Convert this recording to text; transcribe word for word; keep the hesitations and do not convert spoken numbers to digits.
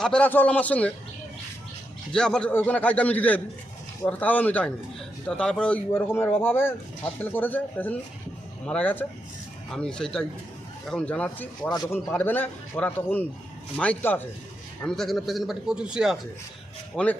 বাপেরা চল আমার সঙ্গে যে আমার ওইখানে কাজটা মিটিয়ে দেবে, ওরা তাও মিটায়নি। তা তারপরে ওই ওরকমের অভাবে হার্ট ফেল করেছে, পেশেন্ট মারা গেছে। আমি সেইটাই এখন জানাচ্ছি। ওরা যখন পারবে না, ওরা তখন মাইক তো আছে, আমি তো এখানে পেশেন্ট পার্টি প্রচুর শুয়ে আছে অনেক।